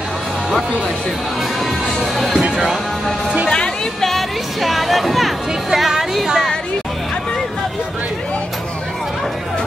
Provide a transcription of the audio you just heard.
A lot of people that shit. Baddie, baddie, shot. Baddie, baddie. I really love you.